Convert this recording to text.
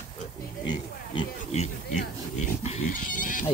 See, this is what I did for this.